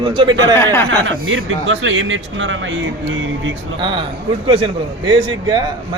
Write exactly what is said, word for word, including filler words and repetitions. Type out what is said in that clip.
నుంచోబెట్టారా? అన్న, అన్న, మీరు బిగ్ బాస్ లో ఏం నేర్చుకున్నారన్న ఈ ఈ వీక్స్ లో? Good question bro. బేసిక్గా.